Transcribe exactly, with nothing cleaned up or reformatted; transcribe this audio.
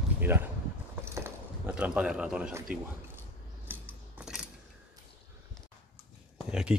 Mirad, una trampa de ratones antigua. Y aquí.